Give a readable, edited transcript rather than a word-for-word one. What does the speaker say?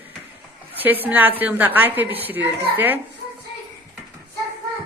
Çesminacığım da kayfe pişiriyor bize.